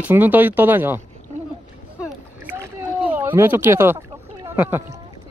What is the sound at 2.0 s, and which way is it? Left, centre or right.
Rowboat, centre.